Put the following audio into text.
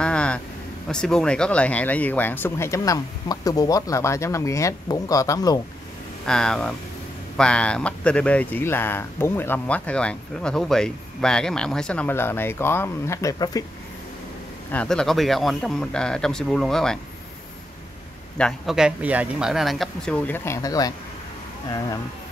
Con CPU này có cái lợi hại là gì các bạn? Xung 2.5, max turbo boost là 3.5 GHz, 4 core 8 luồng. Và max TDP chỉ là 45W thôi các bạn, rất là thú vị. Và cái mã 1265L này có HD Graphics, tức là có Vega On trong CPU luôn các bạn. Rồi, ok, bây giờ chỉ mở ra nâng cấp CPU cho khách hàng thôi các bạn.